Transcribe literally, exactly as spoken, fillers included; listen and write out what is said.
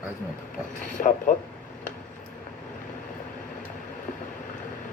마지막 파퍼. 파펫.